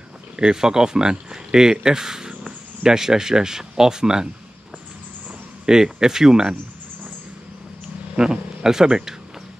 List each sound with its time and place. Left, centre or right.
0.4 s speech: centre
5.7 s speech: centre
8.2 s speech: centre